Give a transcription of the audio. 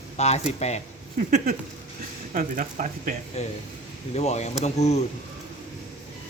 ตายสิแปลก นั่นสินะตายสิแปด เออถึงจะบอกไงไม่ต้องพูด